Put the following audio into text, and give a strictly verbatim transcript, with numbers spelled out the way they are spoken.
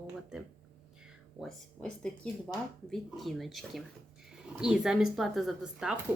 Ось, ось такі два відтіночки. І замість плати за доставку.